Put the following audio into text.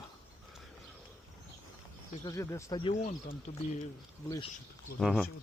Ти кажи, де стадіон, там тобі ближче тако. Ага.